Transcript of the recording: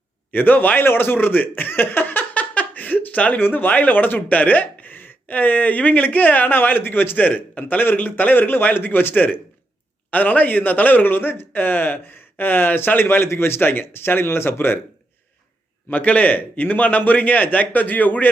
ஏதோ வாயில உடச்சு விடுறது. ஸ்டாலின் வந்து வாயில உடச்சு விட்டாரு இவங்களுக்கு. ஆனால் வாயில தூக்கி வச்சுட்டாரு. அந்த தலைவர்களுக்கு வாயில தூக்கி வச்சுட்டாரு. அதனால இந்த தலைவர்கள் வந்து ஸ்டாலின் வாயில தூக்கி வச்சுட்டாங்க. ஸ்டாலின் நல்லா சப்புறாரு. மக்களே, இன்னுமா நம்புறீங்க ஜாக்டோ ஜியோ ஊழியர்?